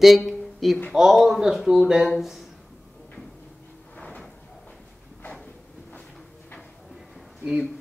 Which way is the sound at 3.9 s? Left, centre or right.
Left.